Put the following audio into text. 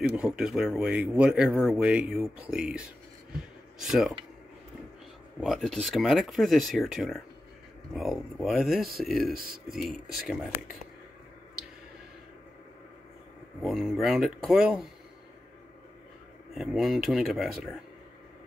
You can hook this whatever way you please. So, what is the schematic for this here tuner? Well, why, this is the schematic. One grounded coil and one tuning capacitor.